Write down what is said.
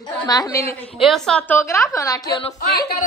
Mas, menina, eu só tô gravando aqui, eu não fiz.